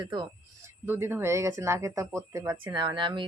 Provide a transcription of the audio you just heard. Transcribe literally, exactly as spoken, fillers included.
তো দুদিন হয়ে গেছে নাকেরটা পরতে পারছি না, মানে আমি।